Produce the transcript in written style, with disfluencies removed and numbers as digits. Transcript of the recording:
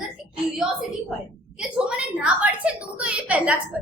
Curiosity હોય કે જો મને ના પાડશે ને તો હું તો એ પહેલા જ કરીશ.